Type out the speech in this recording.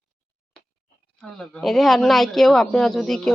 এই যে আর নাই কেউ, আপনারা যদি কেউ।